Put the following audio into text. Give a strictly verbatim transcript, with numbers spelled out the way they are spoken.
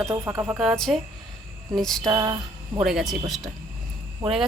ফাঁকা ফাঁকা আছে, নিচটা ভরে গেছে, এই পাশটা ভরে গেছে।